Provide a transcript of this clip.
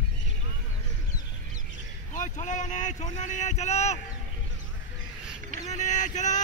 कोई छोड़ेगा नहीं, छोड़ना नहीं है, चलो, छोड़ना नहीं है, चलो।